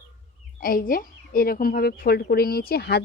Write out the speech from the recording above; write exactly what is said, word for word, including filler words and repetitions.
এই যে এরকমভাবে ফোল্ড করে নিয়েছি হাত।